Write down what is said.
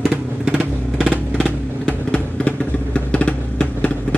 (no speech)